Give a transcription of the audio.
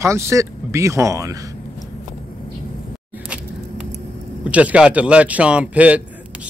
Pancit Bihon. We just got the lechon pit.